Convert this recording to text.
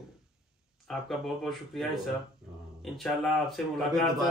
आपका बहुत बहुत शुक्रिया साहब, इंशाल्लाह आपसे मुलाकात।